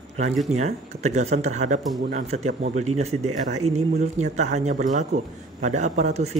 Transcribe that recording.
Lanjutnya, ketegasan terhadap penggunaan setiap mobil dinas di daerah ini menurutnya tak hanya berlaku pada aparatur.